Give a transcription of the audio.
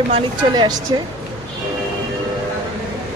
মালিক চলে আসছে।